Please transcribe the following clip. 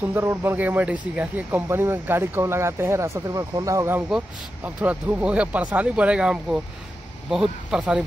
सुंदर रोड बन गया MIDC का। ये कंपनी में गाड़ी कब लगाते हैं, रास्ता तो खोलना होगा हमको। अब थोड़ा धूप हो गया, परेशानी बढ़ेगा हमको, बहुत परेशानी।